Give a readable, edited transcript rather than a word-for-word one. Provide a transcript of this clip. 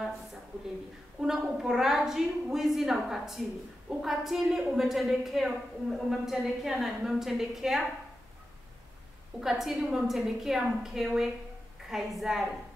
Za kulevya. Kuna uporaji, wizi na ukatili. Ukatili umemtendekea nani? Ukatili umemtendekea mkewe Kaisari.